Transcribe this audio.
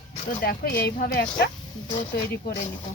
তো দেখো এইভাবে একটা ডো তৈরি করে নিব।